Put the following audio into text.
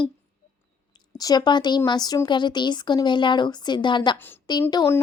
Chapati, mushroom curry తీసుకుని వెళ్ళాడు సిద్ధార్థ. తింటూ ఉన్న.